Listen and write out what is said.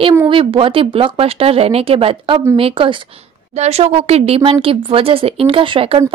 ये मूवी बहुत ही ब्लॉकबस्टर रहने के बाद अब मेकर्स दर्शकों की डिमांड की वजह से इनका सेकंड।